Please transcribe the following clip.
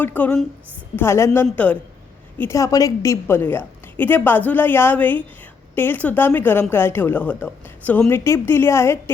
करून झाल्यानंतर इथे आपण एक डीप बनवूया. इथे बाजूला यावेळी तेलसुद्धा मी गरम करायला ठेवलं होतं. सोहमने टीप दिली आहे.